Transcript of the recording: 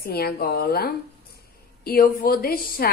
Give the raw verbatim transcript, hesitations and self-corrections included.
Assim a gola. E eu vou deixar.